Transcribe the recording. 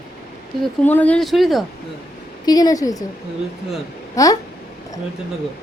তুই তো খুব মনোযোগ শুনি তো, কি জন্য শুয়েছ? হ্যাঁ।